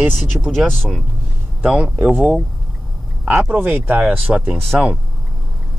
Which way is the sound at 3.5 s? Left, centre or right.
Right.